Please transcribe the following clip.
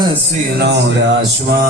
മനസ്സിനൊരാശ്വാ.